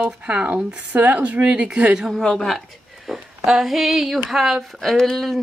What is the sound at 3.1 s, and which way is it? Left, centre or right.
Speech, centre.